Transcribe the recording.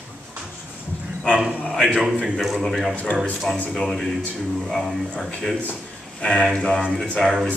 I don't think that we're living up to our responsibility to our kids, and it's our